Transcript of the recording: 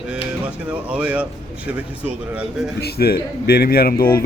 Başka ne var? Avea şebekesi olur herhalde. İşte benim yanımda olduğu.